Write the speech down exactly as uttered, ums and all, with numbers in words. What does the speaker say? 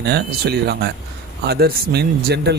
சொல்லியிருக்காங்க. Others mean general.